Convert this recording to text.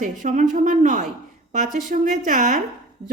সমান সমান 9, 5-এর সঙ্গে 4।